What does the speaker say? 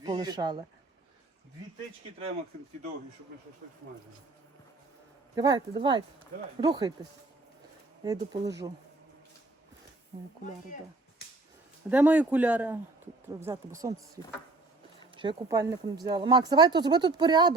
Полишали. Дві тички треба, Максим, такі довгі, щоб ми шашлик смажили. Давайте, давайте. Рухайтесь. Я йду полежу. Мої окуляри, де? А де мої окуляри? А, тут треба взяти, бо сонце світить. Чи я купальник не взяла? Макс, давай тут зроби тут порядок.